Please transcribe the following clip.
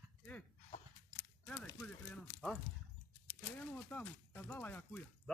E, gledaj kud je krenuo. A? Krenuo tamo, ka zalaja kuja.